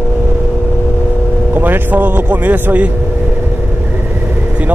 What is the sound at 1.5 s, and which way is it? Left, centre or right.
Speech, right.